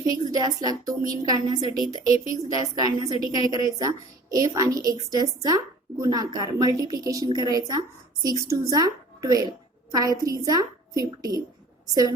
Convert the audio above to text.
X dash लागतो मीन काढण्यासाठी. तर F x dash काढण्यासाठी काय करायचा? एफ आणि एक्स डॅशचा गुणाकार, मल्टिप्लिकेशन करायचा. 6 2 za 12, 5 3 za 15, 7.